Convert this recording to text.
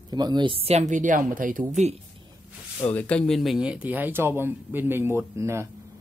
Thì mọi người xem video mà thấy thú vị ở cái kênh bên mình ấy, thì hãy cho bên mình một.